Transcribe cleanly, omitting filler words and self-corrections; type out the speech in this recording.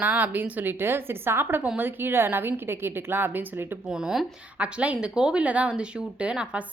அப்படின்னு சொல்லிட்டு சரி சாப்பிட போகும்போது கீழே நவீன் கிட்ட கேட்டுக்கலாம் அப்படின்னு சொல்லிட்டு போனோம். ஆக்சுவலாக இந்த கோவிலில் தான் வந்து ஷூட்டு. நான் ஃபஸ்ட்